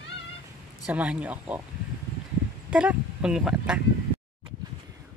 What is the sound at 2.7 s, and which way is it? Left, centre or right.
Speech, centre.